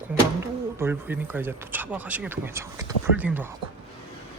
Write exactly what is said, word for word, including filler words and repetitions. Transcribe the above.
공간도 넓으니까 이제 또 차박하시기도 괜찮고 이렇게 또 폴딩도 하고.